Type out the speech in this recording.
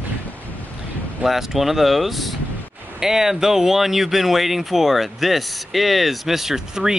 Last one of those. And the one you've been waiting for. This is Mr.